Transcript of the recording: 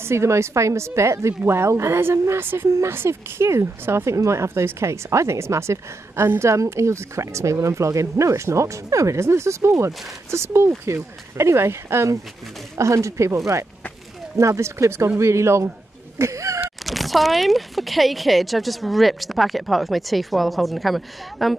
See the most famous bit, the well, and there's a massive, massive queue. So I think we might have those cakes. I think it's massive, and he just corrects me when I'm vlogging. No, it's not. No, it isn't. It's a small one. It's a small queue. Anyway, 100 people. Right. Now this clip's gone really long. It's time for cakeage. I've just ripped the packet apart with my teeth while holding the camera.